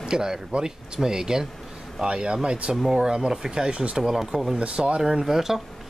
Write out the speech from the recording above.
G'day everybody, it's me again. I made some more modifications to what I'm calling the Syder inverter.